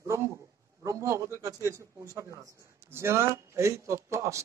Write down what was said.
ব্রহ্ম আমাদের কাছে এসে পৌঁছাবে না। যারা এই তত্ত্ব।